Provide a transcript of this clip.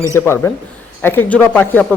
নিতে পারবেন। এক এক জোড়া পাখি আপনার।